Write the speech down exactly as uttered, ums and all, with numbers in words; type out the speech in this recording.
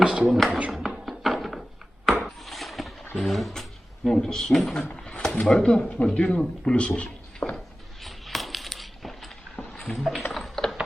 Его накачиваем. Ну, это сумка, а это отдельно пылесос.